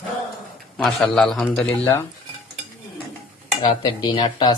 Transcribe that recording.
মাশাআল্লাহ, আলহামদুলিল্লাহ। রাতের ডিনারটা।